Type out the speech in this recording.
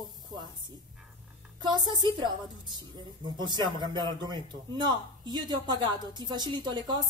O quasi. Cosa si prova ad uccidere? Non possiamo cambiare argomento? No, io ti ho pagato, ti facilito le cose.